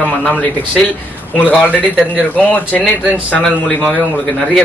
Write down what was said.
Annamalai textile. உங்களுக்கு already தெரிஞ்சிருக்கும், Chennai trends channel மூலியமாகவே உங்களுக்கு நிறைய